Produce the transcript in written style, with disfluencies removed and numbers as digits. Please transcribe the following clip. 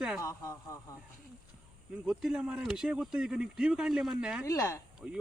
ಹಾ ಹಾ ಹಾ ಹಾ. ನಿಂಗೆ ಗೊತ್ತಿಲ್ಲ ಮಾರ, ವಿಷಯ ಗೊತ್ತ? ಈಗ ನಿಂಗೆ ಟಿವಿ ಕಾಣ್ಲಿ ಮೊನ್ನೆ? ಇಲ್ಲ. ಅಯ್ಯೋ.